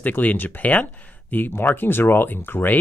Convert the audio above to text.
In Japan, the markings are all in gray.